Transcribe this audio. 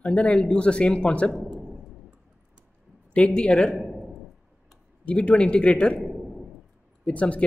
And then I'll use the same concept, take the error, give it to an integrator with some